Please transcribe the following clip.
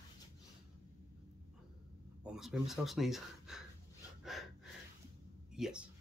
Almost made myself sneeze. Yes.